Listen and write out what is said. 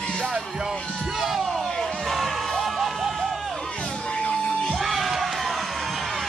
Y'all.